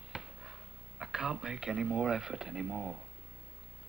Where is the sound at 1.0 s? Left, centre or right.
Centre.